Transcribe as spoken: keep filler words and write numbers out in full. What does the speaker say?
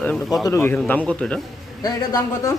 কতটুকু এখানে দাম কত এটা? হ্যাঁ, এটার দাম কত?